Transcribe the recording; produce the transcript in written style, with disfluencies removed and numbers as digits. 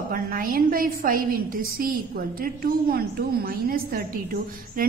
அப்போ 9 by 5 into c equal to 212 minus 32.